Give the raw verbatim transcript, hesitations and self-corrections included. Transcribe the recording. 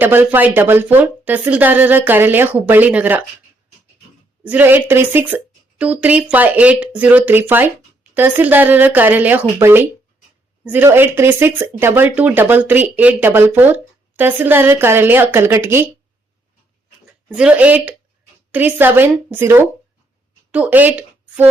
Double five double four ತಹಸೀಲ್ದಾರರ ಕಾರ್ಯಾಲಯ ಹುಬ್ಬಳ್ಳಿ ನಗರ. Zero eight three six two three five eight zero three five ತಹಸೀಲ್ದಾರರ ಕಾರ್ಯಾಲಯ Hubballi. Zero eight three six double two double three eight double four ತಹಸೀಲ್ದಾರರ ಕಾರ್ಯಾಲಯ Kalghatgi. Zero eight three seven zero two eight.